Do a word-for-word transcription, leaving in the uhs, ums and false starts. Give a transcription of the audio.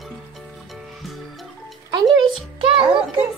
I know it's cat. I don't think